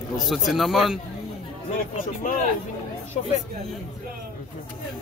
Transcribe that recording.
Ou soti nan mòn? Non, ou pran piman, ou vin chofe.